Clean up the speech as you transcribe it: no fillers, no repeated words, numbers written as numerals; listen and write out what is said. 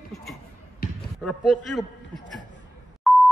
Herra.